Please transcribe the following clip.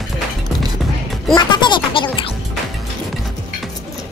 また手で食べるんかい。